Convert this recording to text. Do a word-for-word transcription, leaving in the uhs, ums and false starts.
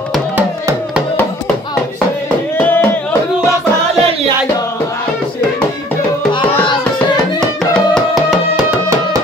Olúwa pa á lẹ́rìn ayọ̀, a ò ṣe ní jó. A ò ṣe ní jó.